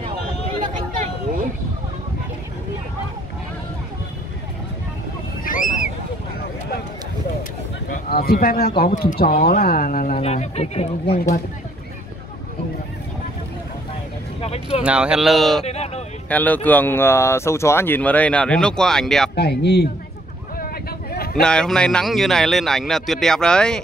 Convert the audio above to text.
Xin phép có một chú chó là tôi nhanh qua. Nào Heller Cường sâu chó nhìn vào đây nào, đến lúc có ảnh đẹp. Cải Nhi. Này hôm nay nắng như này lên ảnh là tuyệt đẹp đấy.